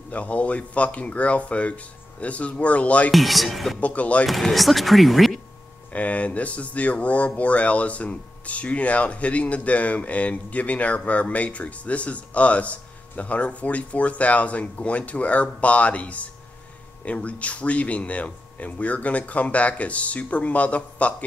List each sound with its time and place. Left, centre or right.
0.1 s speech: left
3.1 s speech: centre
3.8 s speech: left
4.3 s speech: centre
5.9 s speech: left